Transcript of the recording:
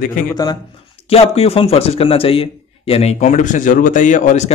देखेंगे, बताना क्या आपको ये फ़ोन परचेज करना चाहिए या नहीं, कमेंट बॉक्स में जरूर बताइए। और इसका।